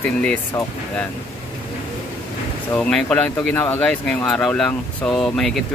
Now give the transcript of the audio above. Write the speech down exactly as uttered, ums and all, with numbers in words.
Stainless hook. Ayan. So ngayon ko lang ito ginawa guys, ngayong araw lang. So mahigit.